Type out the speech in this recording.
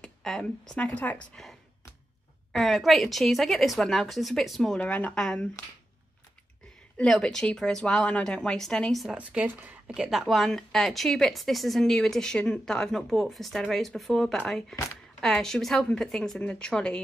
Snack Attacks. Grated cheese. I get this one now because it's a bit smaller and a little bit cheaper as well, and I don't waste any, so that's good. I get that one. Chewbits. This is a new addition that I've not bought for Stella Rose before, but she was helping put things in the trolley.